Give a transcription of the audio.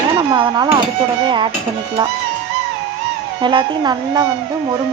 நம்ம அதனால் அது கூடவே ஆட் பண்ணிக்கலாம். எல்லாத்தையும் நல்லா வந்து மொறு.